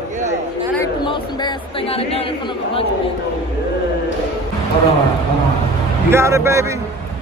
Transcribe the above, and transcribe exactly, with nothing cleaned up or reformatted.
That ain't the most embarrassing thing I've done in front of a bunch of people. Hold on, hold on. You got it, baby.